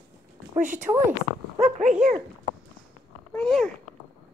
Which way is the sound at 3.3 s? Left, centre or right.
Centre.